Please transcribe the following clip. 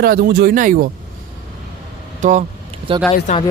રથ હું જોઈને આવ્યો. તો ગાઈસ, ત્યાંથી.